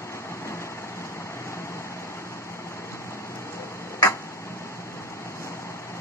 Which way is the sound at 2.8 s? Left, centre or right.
Left.